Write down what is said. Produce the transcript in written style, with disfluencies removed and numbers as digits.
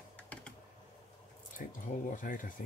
Take the whole lot out, I think.